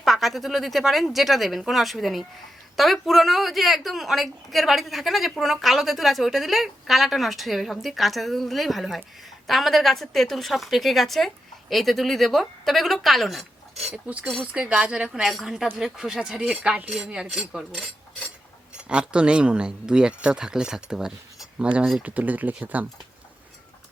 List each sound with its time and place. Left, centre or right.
0.0 s a woman's voice: centre
14.4 s a woman's voice: centre
18.9 s speech: centre